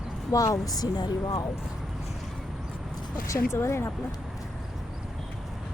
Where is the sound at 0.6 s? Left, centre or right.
Left.